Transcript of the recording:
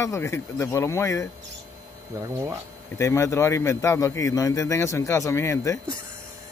Que después lo muerde. Verá cómo va. Este es el maestro Ari inventando aquí. No intenten eso en casa, mi gente.